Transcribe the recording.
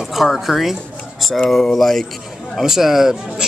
Karakuri. So like, I'm just gonna